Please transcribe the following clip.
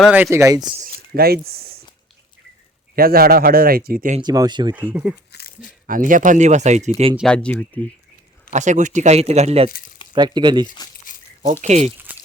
बघायचे guys, guys, ह्या झाडा हाडं राहायची, त्यांची मावशी होती आणि ह्या फांदी बसायची, त्यांची आजी होती. अशा गोष्टी काही इथे घडल्यात प्रॅक्टिकली. ओके.